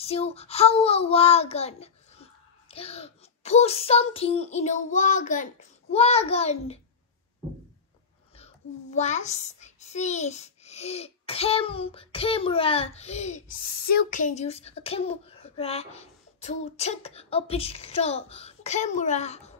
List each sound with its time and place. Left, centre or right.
0.0 s a child's voice: centre
8.9 s a child's voice: centre